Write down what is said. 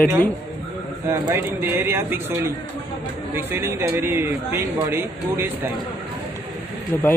Biting the area, big swelling. Big swelling, the very pain body, 2 days time. The.